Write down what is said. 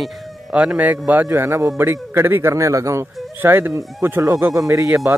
आज मैं एक बात जो है ना वो बड़ी कड़वी करने लगा हूँ, शायद कुछ लोगों को मेरी ये बात।